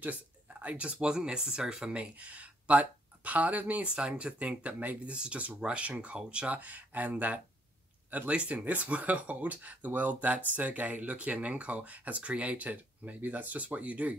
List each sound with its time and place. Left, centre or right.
0.0 s speech: right
5.1 s speech: centre